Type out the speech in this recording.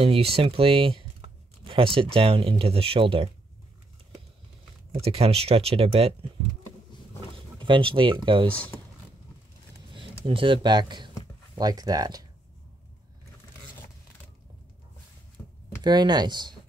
And you simply press it down into the shoulder. You have to kind of stretch it a bit. Eventually it goes into the back like that. Very nice.